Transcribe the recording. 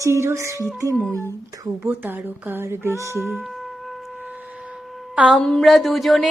চিরস্মৃতিময়ী ধ্রুব তারকার বেশে। আমরা দুজনে।